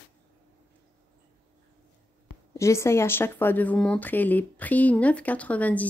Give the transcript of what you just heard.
J'essaye à chaque fois de vous montrer les prix. 9,99.